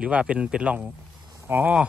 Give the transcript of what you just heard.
รือว่าเป็นร่อง อ๋อ